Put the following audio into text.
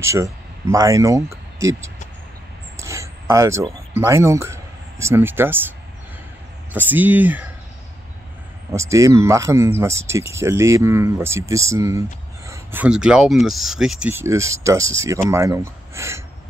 Meinung gibt. Also, Meinung ist nämlich das, was Sie aus dem machen, was Sie täglich erleben, was Sie wissen, wovon Sie glauben, dass es richtig ist, das ist Ihre Meinung.